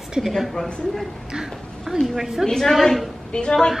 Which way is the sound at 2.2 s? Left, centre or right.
Centre.